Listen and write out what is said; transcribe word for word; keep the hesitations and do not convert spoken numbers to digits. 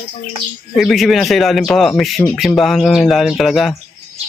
Ibig sabihin nasa ilalim pa, may sim- simbahan ng ilalim talaga.